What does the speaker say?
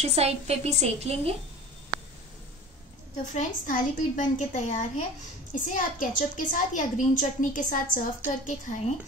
दूसरी साइड पे भी सेक लेंगे। तो फ्रेंड्स, थालीपीठ बन के तैयार है। इसे आप केचप के साथ या ग्रीन चटनी के साथ सर्व करके खाएं।